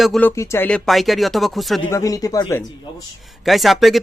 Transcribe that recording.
গুলো কি চাইলে পাইকারি অথবা খুচরা দুইভাবে নিতে পারবেন? জি, অবশ্যই। গাইস, আপনাকে।